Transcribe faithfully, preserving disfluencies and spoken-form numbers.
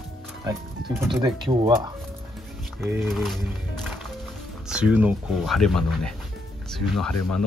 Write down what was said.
はい、ということで今日は、えー、梅雨のこう晴れ間のね、梅雨の晴れ間の。